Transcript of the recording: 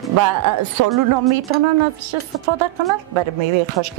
و سالون ها می‌تونن ازش استفاده کنن برای میوه خشک.